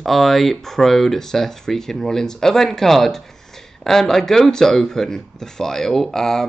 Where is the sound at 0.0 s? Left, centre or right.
Centre.